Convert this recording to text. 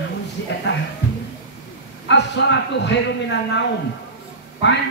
Si eta as-salatu khairum minan naum.